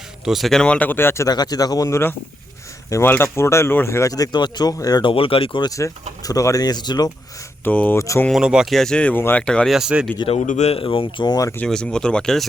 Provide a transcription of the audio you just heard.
তো সেকেন্ড মালটা কোথায় যাচ্ছে দেখাচ্ছি, দেখো বন্ধুরা। এই মালটা পুরোটাই লোড হয়ে গেছে, দেখতে পাচ্ছ। এটা ডবল গাড়ি করেছে, ছোটো গাড়ি নিয়ে এসেছিলো। তো চোঙনো বাকি আছে এবং আর একটা গাড়ি আসছে, ডিজেটা উঠবে এবং চোঙ আর কিছু মেশিনপত্র বাকি আছে।